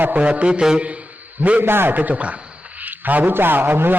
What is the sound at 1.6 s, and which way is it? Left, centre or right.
Speech, right.